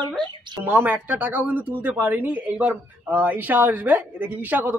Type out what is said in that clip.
মাম একটা টাকাও কিন্তু তুলতে পারেনি। এইবার ঈশা আসবে, দেখি ঈশা কত।